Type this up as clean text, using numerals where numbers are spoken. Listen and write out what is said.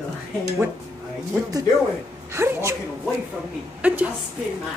What? Are you doing? How did you walking away from me? I spin my.